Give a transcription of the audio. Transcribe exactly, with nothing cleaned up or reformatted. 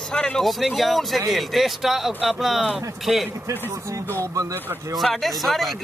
सारे लोग सुकून से खेलते हैं। टेस्ट अपना खेल। दो बंदे इकट्ठे। साढ़े सारे।